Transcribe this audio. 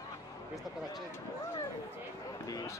Questa per accendere. Jadi.